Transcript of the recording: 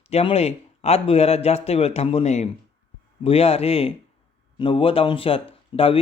त्यामुळे आत भुयारात जास्त वेळ थांबू नये. भुयार हे 90 अंशात डावी.